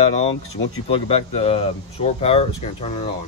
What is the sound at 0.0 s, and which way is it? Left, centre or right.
Speech, centre.